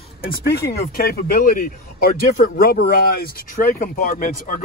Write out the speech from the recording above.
And speaking of capability, our different rubberized tray compartments are